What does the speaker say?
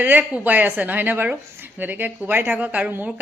কোবাই আছে, নহয়নে বাৰু? গতিকে কোবাই থাকক আৰু মোৰ।